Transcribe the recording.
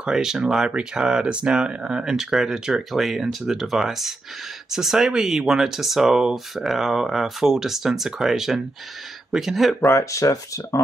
Equation library card is now integrated directly into the device. So say we wanted to solve our full distance equation, we can hit right shift.